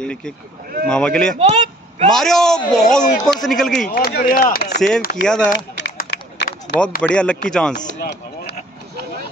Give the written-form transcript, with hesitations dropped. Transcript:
मामा के लिए मारियो, बहुत ऊपर से निकल गई, सेव किया था, बहुत बढ़िया लक्की चांस।